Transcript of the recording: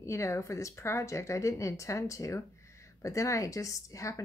for this project. I didn't intend to, but then I just happened